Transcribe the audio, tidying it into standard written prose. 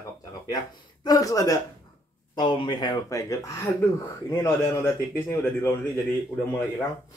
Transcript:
Cakep, cakep ya. Terus ada Tommy Hilfiger. Aduh, ini noda-noda tipis nih udah di laundry jadi udah mulai hilang.